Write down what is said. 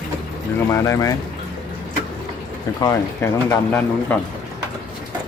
ดึงออกมาได้ไหม ค่อยๆแกต้องดันด้านนู้นก่อน